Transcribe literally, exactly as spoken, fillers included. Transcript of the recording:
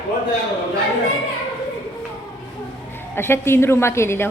अशा तीन रूमा केलेल्या.